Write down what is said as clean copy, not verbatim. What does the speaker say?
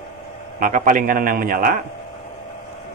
Maka paling kanan yang menyala.